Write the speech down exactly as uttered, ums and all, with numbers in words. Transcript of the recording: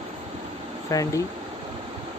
Fendi.